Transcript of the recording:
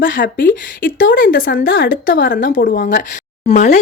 Happy. இத்தோட இந்த சந்தை அடுத்த வாரம் தான் போடுவாங்க. மழை.